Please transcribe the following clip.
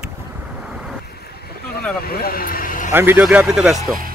আমি ভিডিওগ্রাফিতে ব্যস্ত।